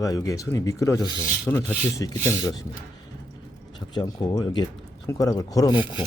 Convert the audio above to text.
여기에 손이 미끄러져서 손을 다칠 수 있기 때문에 그렇습니다. 잡지 않고 여기에 손가락을 걸어 놓고.